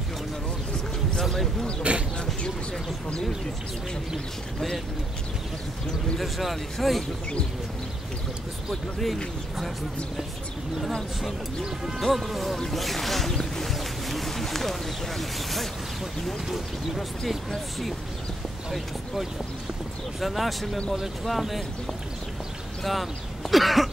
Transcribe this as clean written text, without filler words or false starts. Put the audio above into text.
Народу, за майбутнє наших дітей, мирній, щасливій, мирній державі. Хай Господь прийме їх в Царство Небесне. А нам всім доброго життя і всього найкращого. Хай Господь простить нас всіх. Хай Господь за нашими молитвами там.